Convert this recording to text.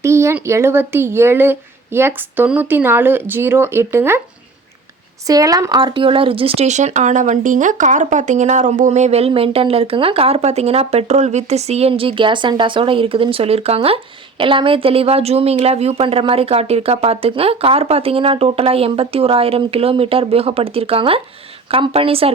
TN 77 X 9408ங்க. Salem ஆர்டிஓவில் registration ஆன வண்டிங்க. Car பார்த்தீங்கன்னா ரொம்பவுமே வெல் மெயின்டைனில் இருக்குங்க. கார் பார்த்தீங்கன்னா petrol with CNG case அண்டாஸோட இருக்குதுன்னு சொல்லியிருக்காங்க. எல்லாமே தெளிவாக ஜூமிங்கில் வியூ பண்ணுற மாதிரி காட்டியிருக்கா, பார்த்துங்க. கார் பார்த்தீங்கன்னா டோட்டலாக 81,000 கிலோமீட்டர் உபயோகப்படுத்தியிருக்காங்க. கம்பெனி.